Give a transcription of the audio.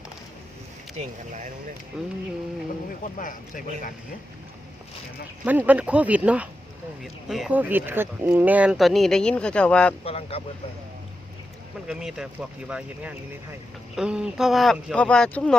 เจ๊งกันหลายโรงแรม อืม มันบ่มีคนมาใช้บริการนี่ มันโควิดเนาะ โควิด มันโควิดก็แม่นตอนนี้ได้ยินเขาเจ้าว่า ฝรั่งกลับเบิดไป มันก็มีแต่พวกที่ว่าเฮ็ดงานอยู่ในไทย เพราะว่าซุม